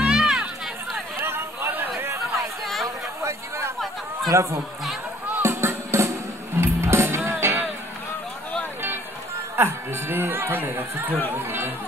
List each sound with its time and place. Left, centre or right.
0.0 s music: centre
1.2 s a sound: right
2.0 s chatter: right
2.6 s chatter: centre
3.2 s a sound: right
4.3 s speech: right
5.4 s music: right
9.6 s speech: right